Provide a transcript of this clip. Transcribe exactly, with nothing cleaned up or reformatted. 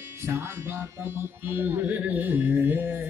சார்பார் தமக்கு.